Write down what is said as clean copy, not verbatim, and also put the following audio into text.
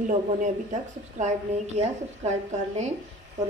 लोगों ने अभी तक सब्सक्राइब नहीं किया, सब्सक्राइब कर लें और।